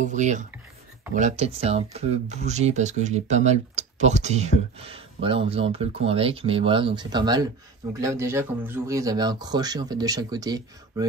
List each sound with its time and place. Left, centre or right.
0.0 s speech: right